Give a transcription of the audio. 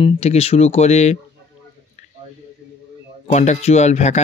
থেকে শুরু করে কন্ট্রাকচুয়াল।